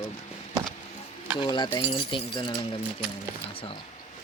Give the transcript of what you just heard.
So wala tayong gunting, ito na lang gamitin natin. So,